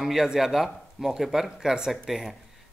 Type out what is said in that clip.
या ज़्यादा मौके पर कर सकते हैं।